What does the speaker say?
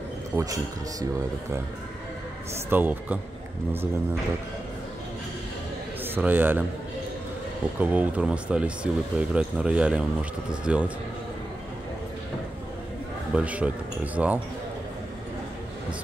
Очень красивая такая столовка, назовем ее так, с роялем. У кого утром остались силы поиграть на рояле, он может это сделать. Большой такой зал. С